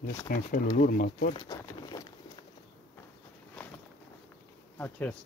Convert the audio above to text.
Este în felul următor. Acest